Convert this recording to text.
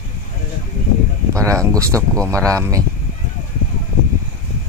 Para ang gusto ko marami.